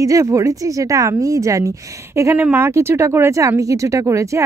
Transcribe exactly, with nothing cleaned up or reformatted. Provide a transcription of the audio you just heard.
যে ভরেছি সেটা আমিই জানি। এখানে মা কিছুটা করেছে, আমি কিছুটা করেছি।